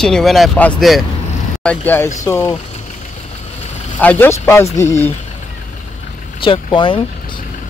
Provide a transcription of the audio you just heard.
Continue when I pass there. Alright guys, so I just passed the checkpoint.